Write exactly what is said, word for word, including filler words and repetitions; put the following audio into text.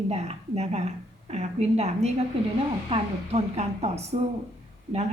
ดาบนะคะ ควีนดาบนี่ก็คือในเรื่องของการอดทนการต่อสู้นะคะ